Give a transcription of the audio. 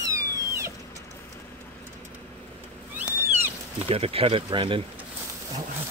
You got to cut it, Brandon.